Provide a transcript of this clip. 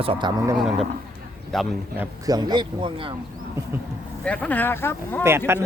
สอบถามน้องได้เหมือนกันครับ ดำนะครับเครื่องดำ เลขงัวงาม 8,500ครับ 8,000